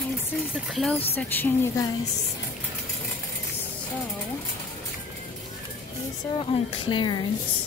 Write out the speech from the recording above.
This is the clothes section, you guys. So these are on clearance.